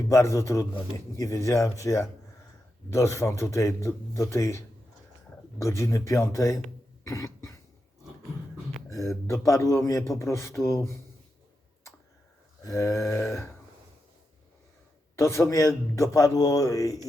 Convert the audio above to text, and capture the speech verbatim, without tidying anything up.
Bardzo trudno. Nie, nie wiedziałem, czy ja dotrwam tutaj do, do tej godziny piątej. Dopadło mnie po prostu e, to, co mnie dopadło.